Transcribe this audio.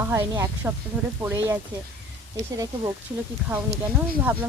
হয়নি, এক সপ্তাহ ধরে পড়েই আছে। এসে দেখে বকছিল কি খাওনি কেন, ভাবলাম।